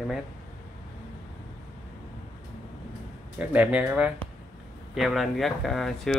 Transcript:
Rất đẹp nha các bác. Treo lên rất xưa.